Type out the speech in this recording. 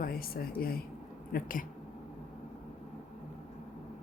와 있어요. 이 아이 이렇게.